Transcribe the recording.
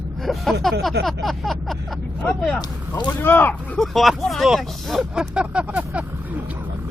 바보야. 가보지 마! 왔어.